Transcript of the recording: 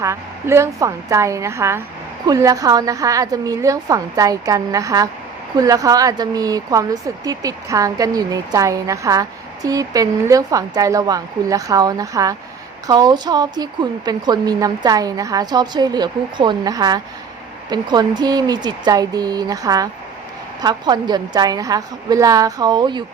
เรื่องฝังใจนะคะ คุณและเขานะคะอาจจะมีเรื่องฝังใจกันนะคะ คุณและเขาอาจจะมีความรู้สึกที่ติดค้างกันอยู่ในใจนะคะ ที่เป็นเรื่องฝังใจระหว่างคุณและเขานะคะ เขาชอบที่คุณเป็นคนมีน้ำใจนะคะ ชอบช่วยเหลือผู้คนนะคะ เป็นคนที่มีจิตใจดีนะคะ พักผ่อนหย่อนใจนะคะ เวลาเขาอยู่